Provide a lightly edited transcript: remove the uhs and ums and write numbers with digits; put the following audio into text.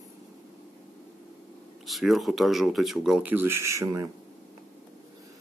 Сверху также вот эти уголки защищены.